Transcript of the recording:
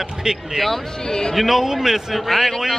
Picnic. Dumb shit. You know who missing? I ain't gonna even